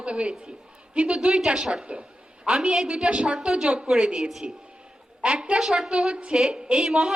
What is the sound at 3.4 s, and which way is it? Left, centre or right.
A woman's voice, centre.